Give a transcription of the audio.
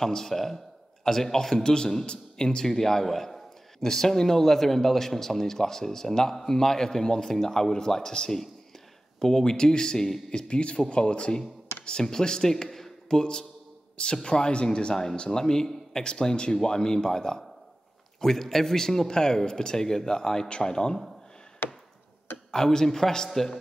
Transfer, as it often doesn't, into the eyewear. There's certainly no leather embellishments on these glasses, and that might have been one thing that I would have liked to see. But what we do see is beautiful quality, simplistic but surprising designs. And let me explain to you what I mean by that. With every single pair of Bottega that I tried on, I was impressed that